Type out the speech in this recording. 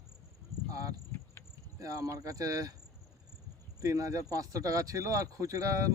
আর আমার কাছে 3500 টাকা ছিল, আর খুচরা।